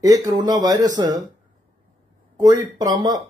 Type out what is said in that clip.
ایہہ کرونا وائرس کوئی